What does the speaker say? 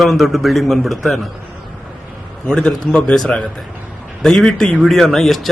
ಒಂದು ದೊಡ್ಡ ಬಿಲ್ಡಿಂಗ್ ಬಂದ್ಬಿಡುತ್ತೆ ಏನೋ. ನೋಡಿದ್ರೆ ತುಂಬಾ ಬೇಸರ ಆಗುತ್ತೆ. ದಯವಿಟ್ಟು ಈ ವಿಡಿಯೋನ ಎಷ್ಟು.